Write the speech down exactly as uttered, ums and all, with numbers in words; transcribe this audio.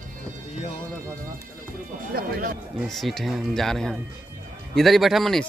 ये सीट है, हम जा रहे हैं। इधर ही बैठा मनीष।